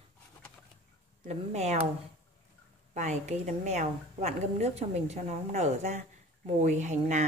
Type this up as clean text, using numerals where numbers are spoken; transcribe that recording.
Nấm mèo, vài cây nấm mèo, các bạn ngâm nước cho mình cho nó nở ra. Mùi hành lá.